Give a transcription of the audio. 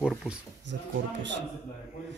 Корпус. За корпус.